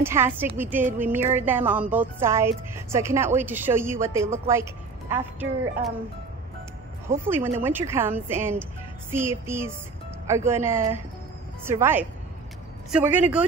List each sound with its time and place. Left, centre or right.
0.0 s a woman's voice: centre
7.1 s a woman's voice: centre